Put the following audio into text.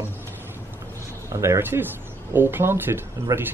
And there it is, all planted and ready to